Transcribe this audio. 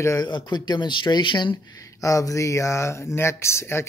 A quick demonstration of the NEX